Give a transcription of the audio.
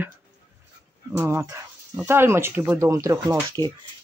Вот. Вот альмочки бы дом трехножки.